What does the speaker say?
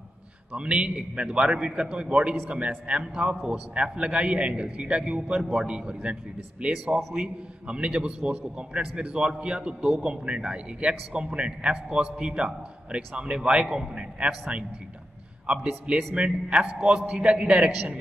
तो हमने एक, मैं दोबारा रिपीट करता हूँ, एक बॉडी जिसका मास m था, फोर्स F लगाई एंगल थीटा के ऊपर, body horizontally displace of हुई। हमने जब उस फोर्स को कंपोनेंट्स में रिजॉल्व किया तो दो कंपोनेंट आए, एक x component F cos theta और एक सामने y component F sin theta। अब displacement F cos theta की डायरेक्शन।